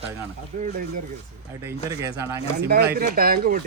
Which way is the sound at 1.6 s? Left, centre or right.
Centre.